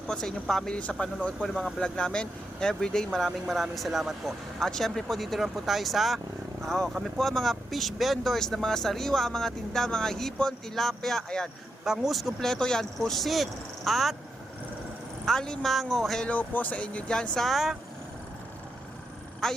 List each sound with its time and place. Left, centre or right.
0.1 s speech: centre
15.2 s speech: centre
16.2 s speech: centre
17.3 s speech: centre
19.4 s speech: centre